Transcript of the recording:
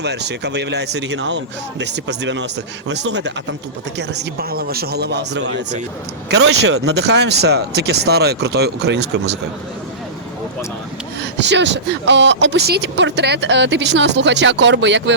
Версію, яка виявляється оригіналом, десь типу з 90-х. Ви слухаєте, а там тупо таке роз'їбало, ваша голова взривається. Коротше, надихаємося тільки старою крутою українською музикою. Що ж, опишіть портрет типічного слухача Корби, як ви.